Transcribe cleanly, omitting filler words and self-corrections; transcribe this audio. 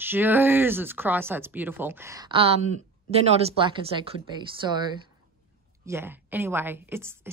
Jesus Christ, that's beautiful. They're not as black as they could be. So yeah, anyway, it's